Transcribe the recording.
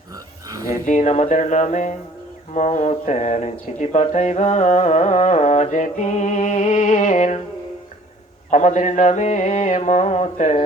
যেদিন আমাদের নামে মওতের চিঠি পাঠাইবা, যেদিন আমাদের নামে মওতের।